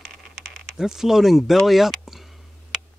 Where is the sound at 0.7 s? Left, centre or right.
Centre.